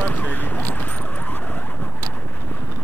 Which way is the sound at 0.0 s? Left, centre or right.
Left.